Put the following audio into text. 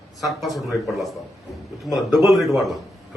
60-65 rate पडला असता, तुम्हाला डबल रेट वाढला.